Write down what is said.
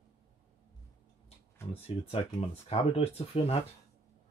Und ist hier gezeigt, wie man das Kabel durchzuführen hat.